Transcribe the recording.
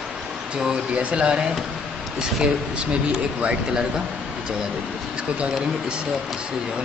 जो DSLR है इसमें भी एक वाइट कलर का जगह दे दिया। इसको क्या करेंगे, इससे जो है।